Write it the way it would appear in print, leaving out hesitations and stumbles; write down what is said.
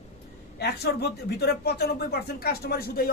100-র ভিতরে 95% কাস্টমার শুধু এই।